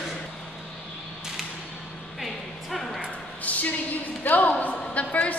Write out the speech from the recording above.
Thank you. Turn around. Should have used those the first.